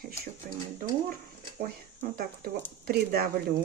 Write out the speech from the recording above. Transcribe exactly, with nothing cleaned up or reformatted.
Еще помидор. Ой, вот так вот его придавлю.